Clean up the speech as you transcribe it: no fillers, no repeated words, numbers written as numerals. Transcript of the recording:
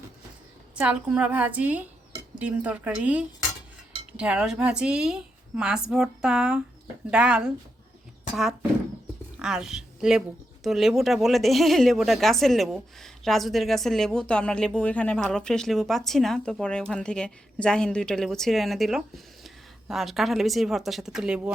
চাল কুমড়া ভাজি, ডিম তরকারি, ঢেঁড়স ভাজি, মাছ ভর্তা, ডাল, ভাত আর লেবু। তো লেবুটা বলে দে, লেবুটা গাছের লেবু, রাজুদের গাছের লেবু। তো আমরা লেবু এখানে ভালো ফ্রেশ লেবু পাচ্ছি না, তো পরে ওখান থেকে জাহিন দুইটা লেবু ছিঁড়ে এনে দিল। আর কাঁঠালি বিচির ভর্তার সাথে তো লেবু।